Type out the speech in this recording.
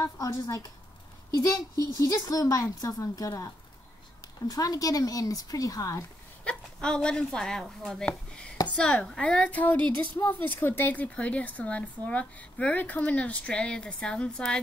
I'll just like, he's in, he just flew in by himself and got out. I'm trying to get him in, it's pretty hard. Yep, I'll let him fly out for a bit. So, as I told you, this moth is called Dasypoda solenopora. Very common in Australia, the southern side.